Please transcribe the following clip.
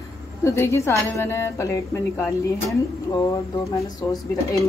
तो देखिए सारे मैंने प्लेट में निकाल लिए हैं और दो मैंने सॉस भी।